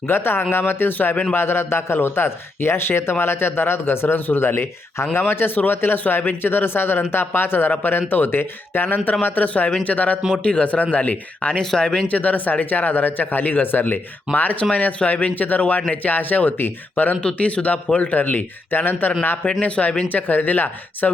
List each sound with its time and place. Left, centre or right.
0.1 s a man's voice: left
11.8 s speech: centre
12.0 s speech: left
19.6 s speech: left